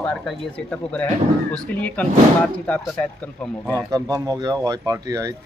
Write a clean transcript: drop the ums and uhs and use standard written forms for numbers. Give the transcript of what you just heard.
Park का ये setup वगैरह है, उसके लिए कंफर्म बातचीत आपका शायद कंफर्म हो गया है। हाँ, कंफर्म हो गया, वही पार्टी आई।